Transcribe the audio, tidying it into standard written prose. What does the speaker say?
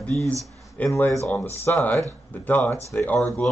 These inlays on the side, the dots, they are glow.